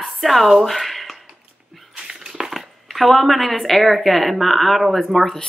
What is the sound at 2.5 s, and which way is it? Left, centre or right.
Speech, centre.